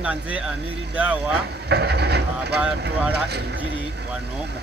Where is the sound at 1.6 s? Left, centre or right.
Right.